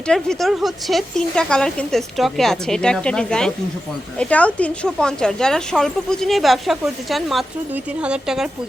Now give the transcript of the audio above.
এটার ভিতর হচ্ছে তিনটা কালার কিন্তু স্টকে আছে। এটা একটা ডিজাইন, 350। এটাও 350। যারা স্বল্প পুঁজি নিয়ে ব্যবসা করতে চান, মাত্র 2-3 হাজার টাকার পুঁজি।